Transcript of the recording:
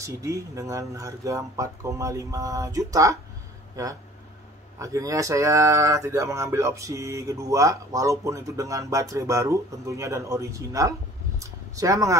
CD dengan harga 4,5 juta ya. Akhirnya saya tidak mengambil opsi kedua, walaupun itu dengan baterai baru tentunya dan original. Saya